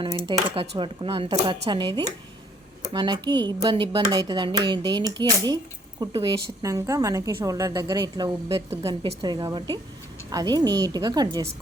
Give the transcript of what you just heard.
మనం ఎంతైతే ఖర్చు పట్టుకున్నామో అంత ఖర్చు అనేది మనకి ఇబ్బంది ఇబ్బంది అవుతుందండి. దేనికి అది కుట్టు వేసినాక మనకి షోల్డర్ దగ్గర ఇట్లా ఉబ్బెత్తు కనిపిస్తుంది కాబట్టి అది నీట్గా కట్ చేసుకో.